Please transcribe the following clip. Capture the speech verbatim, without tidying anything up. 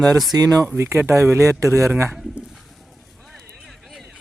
Seenu விக்கெட்டாக வெளியேற்றிருக்காருங்க.